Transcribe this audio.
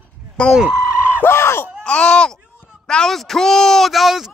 Boom. Whoa! Oh, that was cool. That was.